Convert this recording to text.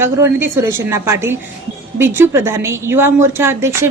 नेते सुरेशअण्णा पाटील, बिज्जू प्रधाने, युवा मोर्चा अध्यक्ष.